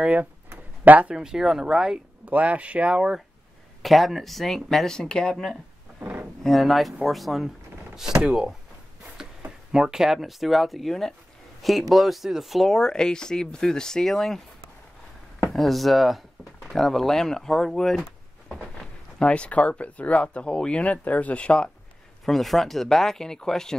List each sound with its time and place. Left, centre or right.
0.0 s speech: right
1.1 s speech: centre
2.2 s speech: right
3.8 s speech: centre
5.9 s a sound: right
6.4 s speech: centre
9.7 s speech: centre
15.5 s speech: centre
18.8 s speech: centre
22.2 s speech: centre